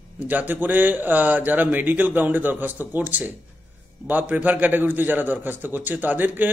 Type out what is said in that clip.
যাতে করে যারা মেডিকেল গ্রাউন্ডে দরখাস্ত করছে বা প্রেফার ক্যাটাগরিতে যারা দরখাস্ত করছে তাদেরকে।